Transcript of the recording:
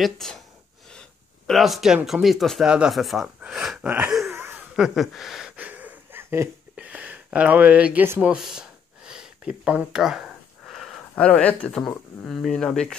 Rasken, kom hit och städa för fan. Nej. Här har vi Gizmos. Pippanka. Här har vi ett av mina byxor.